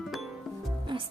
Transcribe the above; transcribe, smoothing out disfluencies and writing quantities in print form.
Nah,